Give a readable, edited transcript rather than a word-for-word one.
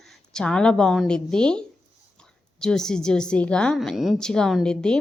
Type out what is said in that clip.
చాలా బాగుండిద్ది, జ్యూసీ జ్యూసీగా మంచిగా ఉండిద్ది.